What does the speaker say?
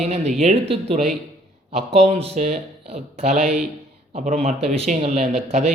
இந்த எழுத்துத்துறை, அக்கௌண்ட்ஸு, கலை, அப்புறம் மற்ற விஷயங்களில் இந்த கதை.